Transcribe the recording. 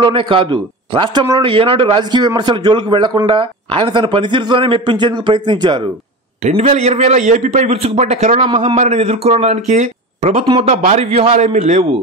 లోనే కాదు, రాష్ట్రంలోని ఏనాడు రాజకీయ విమర్శల జోలుకు వెళ్లకుండా ఆయన తన పనితీరుతోనే మెప్పించేందుకు ప్రయత్నించారు. 2020లో ఏపీపై విరుచుకుపడ్డ కరోనా మహమ్మారిని ఎదుర్కోవడానికి ప్రభుత్వం వద్ద భారీ వ్యూహాలేమీ లేవు.